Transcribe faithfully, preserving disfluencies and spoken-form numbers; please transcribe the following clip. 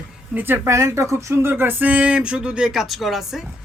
নিচের প্যানেলটা খুব সুন্দর করে সেম শুধু দিয়ে কাজ করা আছে।